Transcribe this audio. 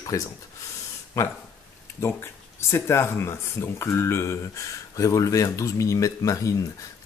Présente. Voilà. Donc cette arme, donc le revolver 12 mm Marine.